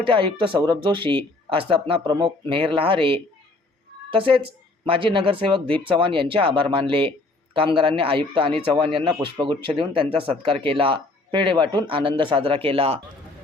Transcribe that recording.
आयुक्त सौरभ जोशी, आस्थापना प्रमुख मेहर लहारे तसेच माजी नगरसेवक दीप चव्हाण यांचे आभार मानले. कामगारांनी आयुक्त आणि चव्हाण यांना पुष्पगुच्छ देऊन त्यांचा सत्कार केला. पेढे वाटून आनंद साजरा केला.